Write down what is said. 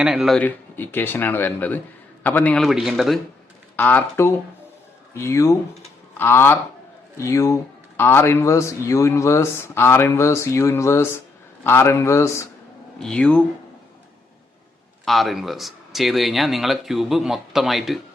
ഇങ്ങനെയുള്ള ഒരു ഇക്വേഷനാണ് വരേണ്ടത്. അപ്പം നിങ്ങൾ പിടിക്കേണ്ടത് R2 U R U R inverse U inverse R inverse U inverse R inverse U R inverse ചെയ്ത് കഴിഞ്ഞാൽ നിങ്ങളെ ക്യൂബ് മൊത്തമായിട്ട്.